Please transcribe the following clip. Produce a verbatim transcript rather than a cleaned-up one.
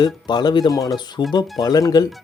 பலவிதமான சுப பலன்கள்.